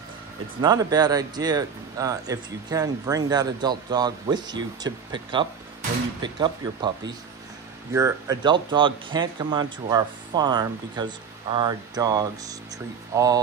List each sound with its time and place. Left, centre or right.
0.6 s speech: centre
7.9 s speech: centre